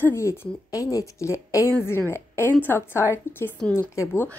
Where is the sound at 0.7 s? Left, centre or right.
Left.